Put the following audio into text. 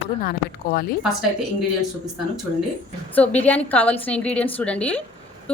నానబెట్టుకోవాలి. ఫస్ట్ అయితే ఇంగ్రీడియంట్స్ చూపిస్తాను చూడండి. సో బిర్యానీకి కావాల్సిన ఇంగ్రీడియంట్స్ చూడండి.